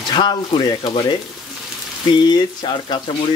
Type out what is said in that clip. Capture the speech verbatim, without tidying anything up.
ঝাল করে একেবারে পেঁয়াজ আর কাঁচামরিচ।